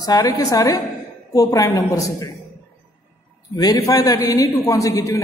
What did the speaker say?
सारे के सारे को प्राइम नंबर्स होते हैं। Verify that any two consecutive.